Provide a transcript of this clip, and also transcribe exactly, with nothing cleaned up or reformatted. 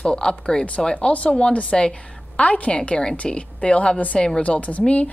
Upgrades. So I also want to say I can't guarantee they'll have the same results as me.